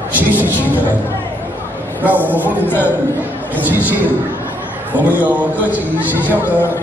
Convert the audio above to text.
学习取得。那我们凤林镇很庆幸，我们有各级学校的。